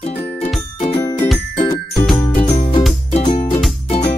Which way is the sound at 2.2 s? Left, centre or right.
Centre.